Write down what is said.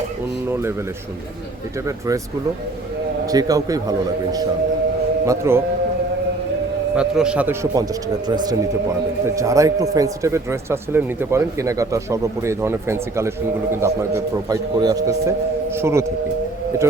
অন্য লেভেলের সুন্দর। এই টাইপের ড্রেসগুলো যে কাউকেই ভালো লাগবে ইনশাআল্লাহ। মাত্র মাত্র 2750 টাকা ড্রেসটা নিতে পারবেন। তো যারা একটু ফ্যান্সি টাইপের ড্রেস চাচ্ছিলেন নিতে পারেন। কেনাকাটা সর্বোপরি এই ধরনের ফ্যান্সি কালেকশনগুলো কিন্তু আপনাদের প্রোভাইড করে আসতেছে শুরু থেকে। এটা।